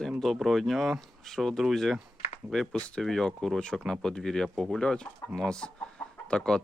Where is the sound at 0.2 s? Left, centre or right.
Centre.